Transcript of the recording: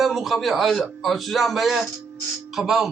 Bu kapıyı açacağım böyle. Kapam.